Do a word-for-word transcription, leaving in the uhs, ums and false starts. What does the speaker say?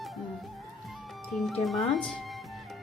হুম, তিনটে মাছ।